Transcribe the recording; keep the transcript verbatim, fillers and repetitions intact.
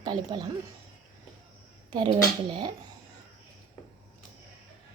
தக்காளி பழம், கருவேப்பிலை.